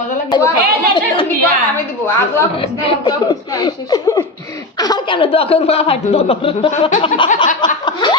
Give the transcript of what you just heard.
আমি দিব আর দোয়া করিস না, দোয়া করিস না, শেষ। আর কেন দোয়া করবো? আবার দোয়া কর।